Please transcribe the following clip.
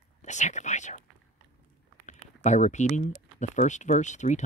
The Sacrificer. By repeating the first verse 3 times.